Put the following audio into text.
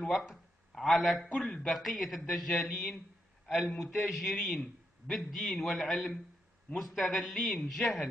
الوقت على كل بقية الدجالين المتاجرين بالدين والعلم، مستغلين جهل.